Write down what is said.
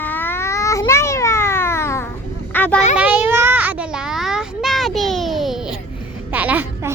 Naira. Abang Naira adalah Nadir. Taklah.